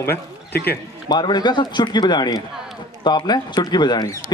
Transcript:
मैं, ठीक है, मारवाड़ी का सब चुटकी बजानी है, तो आपने चुटकी बजानी।